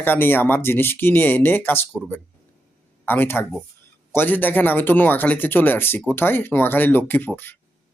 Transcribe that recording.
টাকা নিয়ে আমার জিনিস কিনে এনে কাজ করবেন, আমি থাকবো। কয় যে দেখেন আমি তো নোয়াখালীতে চলে আসছি। কোথায়? নোয়াখালী লক্ষ্মীপুর।